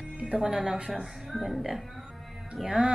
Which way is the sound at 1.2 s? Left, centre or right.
Centre.